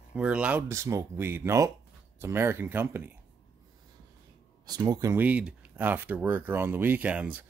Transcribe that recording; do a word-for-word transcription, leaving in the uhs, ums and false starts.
We're allowed to smoke weed. Nope, it's an American company. Smoking weed after work or on the weekends.